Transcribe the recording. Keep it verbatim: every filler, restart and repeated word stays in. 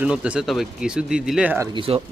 হতেছে, তবে কিছু দিয়ে দিলে আর কিছু।